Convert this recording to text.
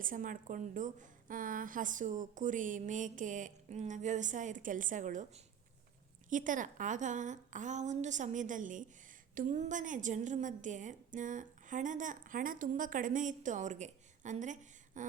ಕೆಲಸ ಮಾಡಿಕೊಂಡು ಹಸು, ಕುರಿ, ಮೇಕೆ, ವ್ಯವಸಾಯದ ಕೆಲಸಗಳು ಈ ಥರ. ಆಗ ಆ ಒಂದು ಸಮಯದಲ್ಲಿ ತುಂಬಾ ಜನ್ರ ಮಧ್ಯೆ ಹಣ ತುಂಬ ಕಡಿಮೆ ಇತ್ತು ಅವ್ರಿಗೆ. ಅಂದರೆ.